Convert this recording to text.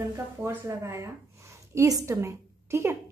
का फोर्स लगाया ईस्ट में, ठीक है।